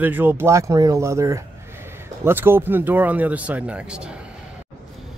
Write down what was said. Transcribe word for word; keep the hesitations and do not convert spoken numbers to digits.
Visual black merino leather. Let's go open the door on the other side next.